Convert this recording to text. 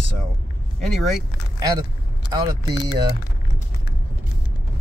So, any rate, out at the